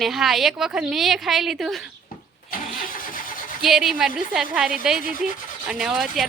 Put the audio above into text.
હા, એક વખત મેં એ ખાઈ લીધું. કેરીમાં ડુસા થારી દઈ દીધી અને હવે અત્યારે.